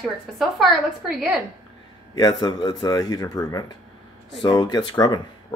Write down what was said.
Works, but so far it looks pretty good. Yeah, it's a huge improvement. So get scrubbing.